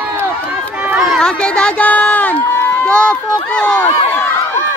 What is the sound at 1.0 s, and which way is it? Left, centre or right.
Children playing, centre.